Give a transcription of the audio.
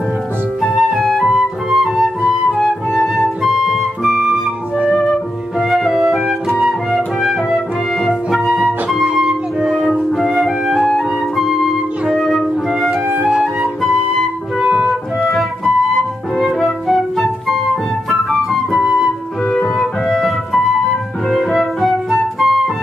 (no speech)